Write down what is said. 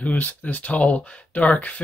Who's this tall, dark